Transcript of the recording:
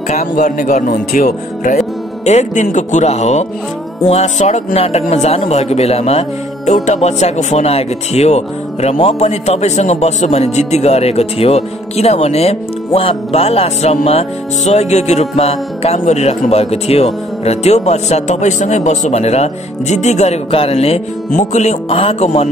काम गर्ने गर्नुहुन्थ्यो। र एक दिनको कुरा हो, उहाँ सडक नाटकमा जानुभएको बेलामा एउटा बच्चाको फोन आएको थियो र म पनि तपाईसँग बस्छु भनी जिद्दी गरेको थियो, किनभने उहाँ बाल आश्रममा सहयोगीको रूपमा काम गरिराख्नु भएको थियो र त्यो बच्चा तपाईसँगै बस्छु भनेर जिद्दी गरेको कारणले मुकुले उहाँको मन।